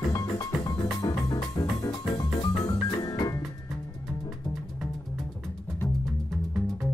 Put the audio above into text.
(no speech)